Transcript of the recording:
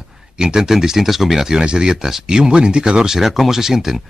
Intenten distintas combinaciones de dietas y un buen indicador será cómo se sienten.